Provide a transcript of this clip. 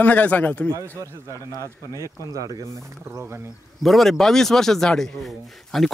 त्यांना काय सांगाल तुम्ही? 22 वर्ष झाड ना, आज पण एक पण झाड गेलं नाही रोगाने. बरोबर आहे, 22 वर्ष झाड आहे. हो. आणि.